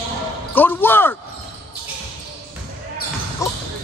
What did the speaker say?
Go to work. Go.